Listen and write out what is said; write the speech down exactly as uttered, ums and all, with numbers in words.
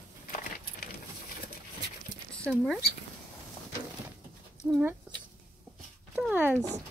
Summer. And that's Daz.